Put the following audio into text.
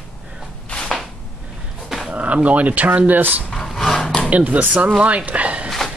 I'm going to turn this into the sunlight.